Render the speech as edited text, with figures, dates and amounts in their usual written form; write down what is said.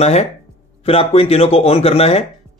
है। फिर आपको इन तीनों को ऑन करना है।